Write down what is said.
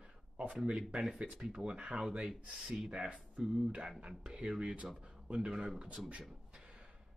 Often really benefits people and how they see their food and periods of under and overconsumption.